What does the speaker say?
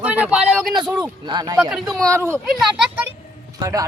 કોઈને પાડ્યા વગર ના છોડું. ના, ના. પકડી તો મારું. એ નાટક કરી. હેડો.